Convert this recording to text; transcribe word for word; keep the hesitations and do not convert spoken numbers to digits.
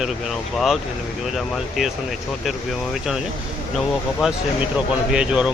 રૂપિયાનો ભાવ છે અને મિત્રો, આ માલ તેરસો ને છોતેર રૂપિયામાં વેચાણ છે. નવો કપાસ છે મિત્રો, પણ ભેજવાળો.